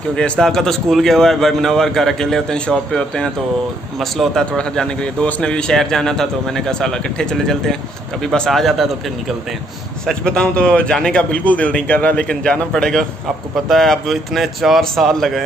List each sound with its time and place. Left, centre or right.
0.1 s a man's voice: centre
4.0 s a man's voice: centre
4.6 s a man's voice: centre
10.0 s a man's voice: centre
11.3 s a man's voice: left; by 15.4 s centre